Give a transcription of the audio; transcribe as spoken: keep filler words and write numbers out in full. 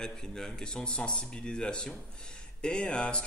puis une, une question de sensibilisation. Et euh, ce